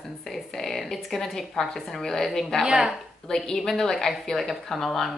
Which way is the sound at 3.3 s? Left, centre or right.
Centre.